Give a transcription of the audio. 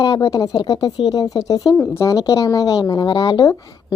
రాబోతున్న సరికొత్త సీరియల్స్ వచ్చేసి జానకి రామగారి మనవరాలు,